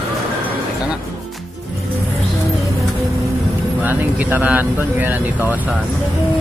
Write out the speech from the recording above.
Teka nga. Wala na yung gitarahan doon, kaya nandito ako sa ano.